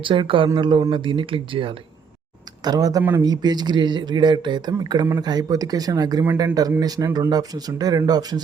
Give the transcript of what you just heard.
Side కార్నర్లో ఉన్న దీన్ని క్లిక్ చేయాలి. తర్వాత మనం ఈ పేజ్కి రీడైరెక్ట్ అవుతాం. ఇక్కడ మనకు hypothecation agreement and termination అని రెండు ఆప్షన్స్ ఉంటాయి. రెండు ఆప్షన్స్.